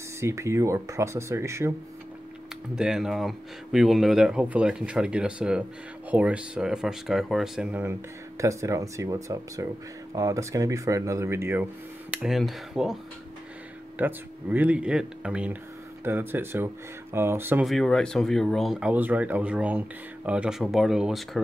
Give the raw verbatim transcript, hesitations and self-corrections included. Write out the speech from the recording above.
C P U or processor issue, then um, we will know that. Hopefully I can try to get us a Horus, uh, F R Sky Horus, and then test it out and see what's up. So uh, that's gonna be for another video. And well, that's really it. I mean, that's it. So uh, some of you were right, some of you were wrong. I was right, I was wrong. Uh, Joshua Barlow was correct.